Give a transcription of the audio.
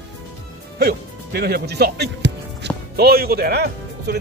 はいよ、手のひらこっち、そう、はい、そういうことやな。それ。